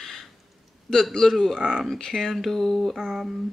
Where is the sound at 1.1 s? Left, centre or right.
Centre.